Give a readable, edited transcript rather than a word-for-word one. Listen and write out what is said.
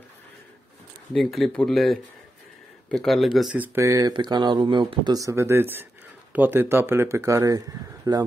Din clipurile pe care le găsiți pe canalul meu puteți să vedeți toate etapele pe care le-am.